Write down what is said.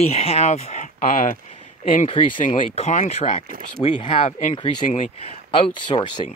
We have increasingly contractors. We have increasingly outsourcing.